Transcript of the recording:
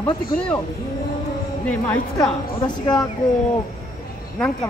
張ってくれよ。ね、まあいつか私がこうなんか。